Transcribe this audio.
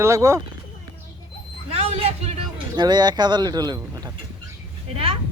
লাগবো? না হলে 100 লিটার। এটা 1000 লিটার লাগবো এটা। এটা।